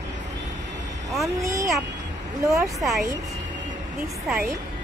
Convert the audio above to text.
Only up lower side, this side.